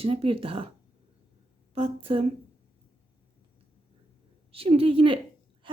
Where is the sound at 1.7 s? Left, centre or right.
Right.